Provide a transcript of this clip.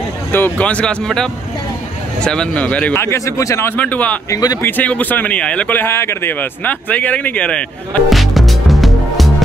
तो कौन सी क्लास में बेटा आप? 7th में, वेरी गुड। आगे से कुछ अनाउंसमेंट हुआ, इनको जो पीछे इनको कुछ समझ में नहीं आया, लोग हाया कर दिए बस ना, सही कह रहे हैं कि नहीं कह रहे हैं?